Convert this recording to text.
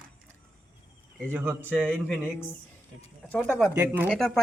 এই যে হচ্ছে ইনফিনিক্স। আচ্ছা, ওটা বাদ দেন। টেকনো। এটা।